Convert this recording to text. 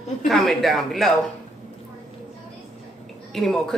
Comment down below. Any more cookies?